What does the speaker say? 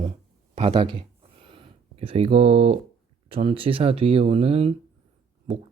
바닥에. 그래서 이거 전치사 뒤에 오는.